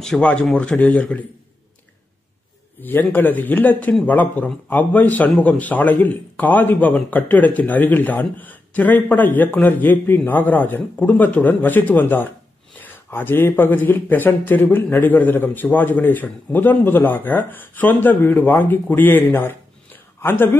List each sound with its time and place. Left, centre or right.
0.2 s a man's voice: centre
2.8 s a man's voice: left